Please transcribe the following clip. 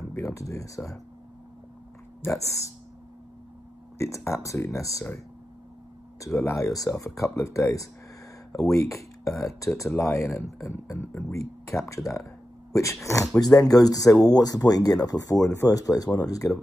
Been able to do. So it's absolutely necessary to allow yourself a couple of days a week to lie in and recapture that. Which then goes to say, well, what's the point in getting up at 4 in the first place? Why not just get up?